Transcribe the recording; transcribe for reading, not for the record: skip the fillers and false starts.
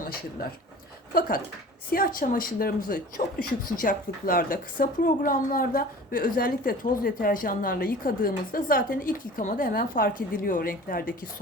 Çamaşırlar. Fakat siyah çamaşırlarımızı çok düşük sıcaklıklarda, kısa programlarda ve özellikle toz deterjanlarla yıkadığımızda zaten ilk yıkamada hemen fark ediliyor renklerdeki.